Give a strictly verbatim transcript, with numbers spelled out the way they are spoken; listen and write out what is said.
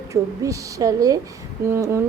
চব্বিশ সালে।